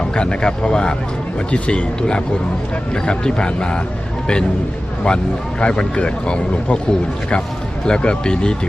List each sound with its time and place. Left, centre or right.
0.1 s speech: centre
5.0 s speech: centre
7.9 s speech: centre